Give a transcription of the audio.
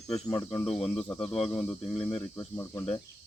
Request ಮಾಡ್ಕೊಂಡು ಸತತವಾಗಿ ಒಂದು ತಿಂಗಳಿಂದ ರಿಕ್ವೆಸ್ಟ್ ಮಾಡಿಕೊಂಡೆ.